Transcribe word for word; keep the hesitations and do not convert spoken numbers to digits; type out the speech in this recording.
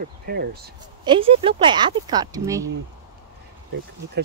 Pears. Is it look like apricot to me? Mm, they're- because.